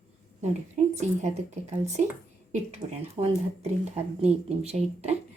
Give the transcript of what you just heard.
ನೋಡಿ ಫ್ರೆಂಡ್ಸ್, ಈ ಹದಕ್ಕೆ ಕಲಸಿ ಇಟ್ಬಿಡೋಣ. ಒಂದು 10ರಿಂದ 15 ನಿಮಿಷ ಇಟ್ಟರೆ.